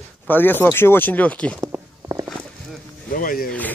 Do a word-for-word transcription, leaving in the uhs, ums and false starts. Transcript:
Подвес вообще очень легкий. Давай я его.